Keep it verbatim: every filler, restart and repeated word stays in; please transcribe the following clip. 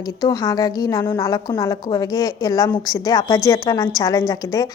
ಆಗಿತ್ತು. ಹಾಗಾಗಿ ನಾನು ನಾಲ್ಕು ನಾಲ್ಕೂವರೆಗೆ ಎಲ್ಲ ಮುಗಿಸಿದ್ದೆ. ಅಪ್ಪಾಜಿ ಹತ್ರ ನಾನು ಚಾಲೆಂಜ್ ಹಾಕಿದ್ದೆ.